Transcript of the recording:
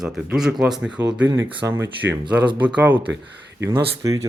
Дуже класний холодильник саме чим. Зараз блекаути, і в нас стоїть.